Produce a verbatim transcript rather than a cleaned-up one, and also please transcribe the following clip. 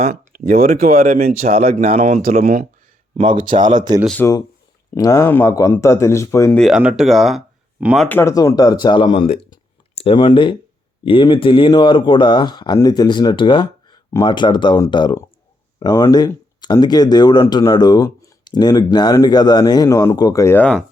ఎవరికి వారే మేము చాలా జ్ఞానవంతులము, మాకు చాలా తెలుసు, మాకు అంతా తెలిసిపోయింది అన్నట్టుగా మాట్లాడుతూ ఉంటారు చాలామంది. ఏమండి, ఏమి తెలియని వారు కూడా అన్నీ తెలిసినట్టుగా మాట్లాడుతూ ఉంటారు. ఏమండి, అందుకే దేవుడు అంటున్నాడు, నేను జ్ఞానిని కదా అని నువ్వు అనుకోకయ్యా.